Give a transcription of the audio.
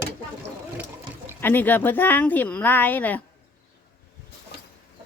อันนี้ก็เพิ่นทางถิ่มลายเลย